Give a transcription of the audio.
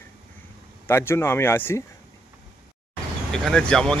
তার জন্য আমি আসি। এখানে যেমন।